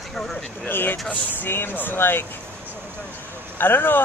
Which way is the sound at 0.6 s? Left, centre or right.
Left.